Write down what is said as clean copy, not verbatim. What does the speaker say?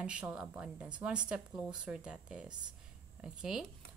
Abundance. One step closer, that is. Okay.